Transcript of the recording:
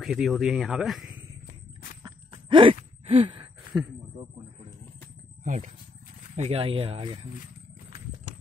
खेती होती है यहाँ पे। हट क्या ये आ गया।